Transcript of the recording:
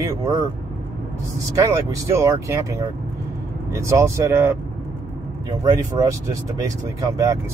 It's kind of like we still are camping. It's all set up, you know, ready for us just to basically come back and